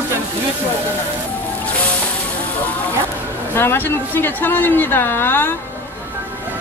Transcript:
자, 맛있는 부침개 1,000원입니다.